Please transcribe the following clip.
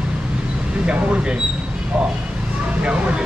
你听好者，哦，听好者。